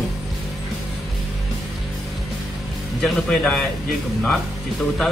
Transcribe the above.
អញ្ចឹងនៅពេលដែលយើងកំណត់ជាទូទៅ។